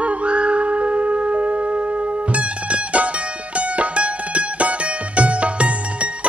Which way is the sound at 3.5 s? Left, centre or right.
Right.